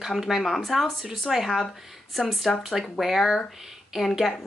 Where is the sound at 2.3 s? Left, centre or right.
Centre.